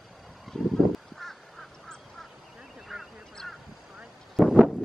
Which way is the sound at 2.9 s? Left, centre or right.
Centre.